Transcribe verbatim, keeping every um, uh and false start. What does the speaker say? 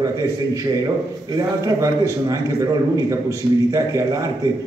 La testa in cielo, e dall'altra parte sono anche però l'unica possibilità che ha l'arte.